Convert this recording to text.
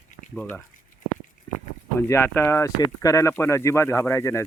बघा, म्हणजे आता शेतकऱ्याला पण अजिबात घाबरायचे नाही.